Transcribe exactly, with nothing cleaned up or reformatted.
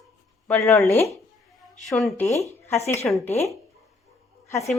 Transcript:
ಬೆಳ್ಳುಳ್ಳಿ, ಶುಂಠಿ, ಹಸಿ ಶುಂಠಿ, ಹಸಿ.